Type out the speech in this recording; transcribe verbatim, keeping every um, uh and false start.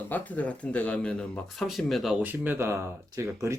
마트들 같은 데 가면은 막 삼십 미터, 오십 미터 저희가 거리.